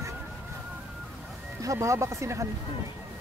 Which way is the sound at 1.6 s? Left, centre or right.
Right.